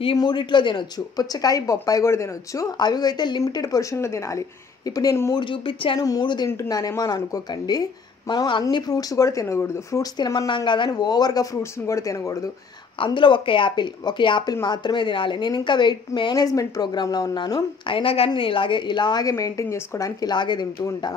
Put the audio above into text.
ఈ మూడిట్లో తినొచ్చు. పుచ్చకాయ, బొప్పాయి కూడా తినొచ్చు. అవి అయితే లిమిటెడ్ పొజిషన్లో తినాలి. ఇప్పుడు నేను 3 చూపించాను, 3 తింటున్నానేమో అని అనుకోకండి. మనం అన్ని ఫ్రూట్స్ కూడా తినకూడదు. ఫ్రూట్స్ తినమన్నాం కదా అని ఓవర్గా ఫ్రూట్స్ని కూడా తినకూడదు. అందులో ఒక యాపిల్ మాత్రమే తినాలి. నేను ఇంకా వెయిట్ మేనేజ్మెంట్ ప్రోగ్రాంలో ఉన్నాను, అయినా కానీ నేను ఇలాగే మెయింటైన్ చేసుకోవడానికి ఇలాగే తింటూ ఉంటాను.